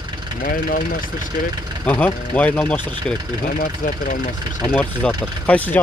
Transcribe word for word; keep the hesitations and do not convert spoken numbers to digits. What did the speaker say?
Майын алмаштырыш керек. Аха, майын алмаштырыш керек. Амортизатор алмаштырыш керек. Амортизатор. Кайсы?